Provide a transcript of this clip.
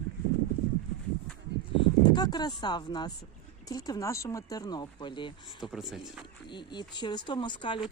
Така краса в нас, тільки в нашому Тернополі. 100%. І через то москалю.